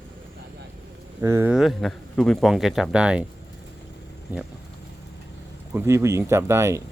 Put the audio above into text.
เออนะลูกปิงปองแกจับได้ เนี่ย คุณพี่ผู้หญิงจับได้